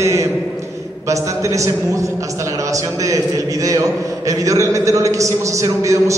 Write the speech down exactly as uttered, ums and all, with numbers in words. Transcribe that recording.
Bastante en ese mood hasta la grabación del video. El video realmente no le quisimos hacer un video musical.